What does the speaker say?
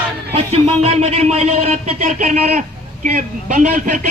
पश्चिम बंगालमधील महिलेवर अत्याचार करणारा बंगाल सरकार.